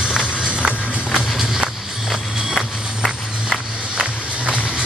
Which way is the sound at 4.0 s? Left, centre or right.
Right.